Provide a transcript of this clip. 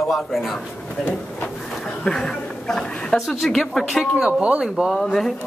Walk right now. Ready? That's what you get for kicking a bowling ball, man.